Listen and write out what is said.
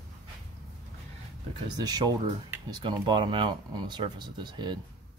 because this shoulder is going to bottom out on the surface of this head.